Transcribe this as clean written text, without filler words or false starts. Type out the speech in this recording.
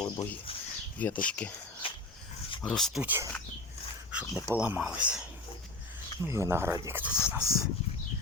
Бо веточки ростуть, щоб не поламались. Ну і виноградик тут у нас.